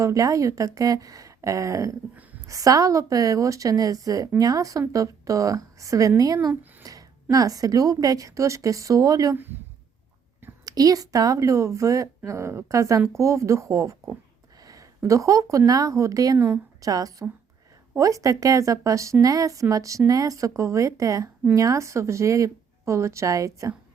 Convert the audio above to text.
Додаю таке сало, перерощене з м'ясом, тобто свинину. Нас люблять, трошки солю і ставлю в казанку в духовку. В духовку на годину часу. Ось таке запашне, смачне, соковите м'ясо в жирі получається.